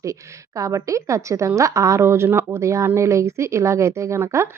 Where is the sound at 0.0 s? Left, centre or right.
Right.